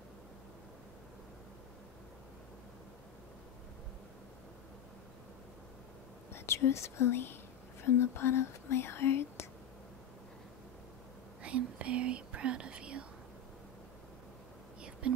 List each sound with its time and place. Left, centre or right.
6.3 s speech: left
11.4 s speech: right
14.8 s whispering: centre